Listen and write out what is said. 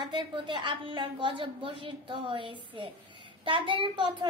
তাদের প্রতি আপনার গজব বর্ষিত হয়েছে। তাদের পথ।